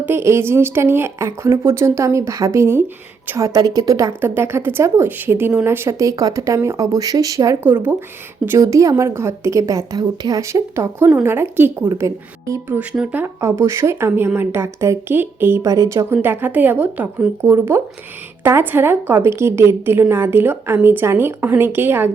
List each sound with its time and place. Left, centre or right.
0.0 s a woman's voice: right
3.3 s a woman's voice: right
4.2 s a woman's voice: right
7.6 s a woman's voice: right
8.5 s a woman's voice: right
10.0 s speech: right
10.4 s a woman's voice: right
12.6 s a woman's voice: right
12.9 s speech: centre
13.1 s a woman's voice: right
15.6 s a woman's voice: right
16.1 s a woman's voice: right
17.4 s a woman's voice: right